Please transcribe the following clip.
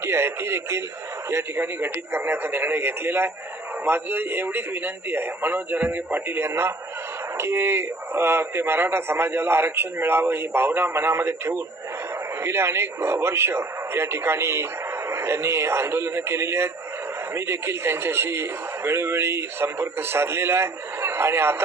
आहे ती देखील या ठिकाणी गठीत करण्याचा निर्णय घेतलेला आहे. माझं एवढीच विनंती आहे मनोज जरांगे पाटील यांना की ते मराठा समाजाला आरक्षण मिळावं ही भावना मनामध्ये ठेवून गेले अनेक वर्ष या ठिकाणी त्यांनी आंदोलनं केलेली आहेत. मी देखील त्यांच्याशी वेळोवेळी संपर्क साधलेला आहे आणि आता.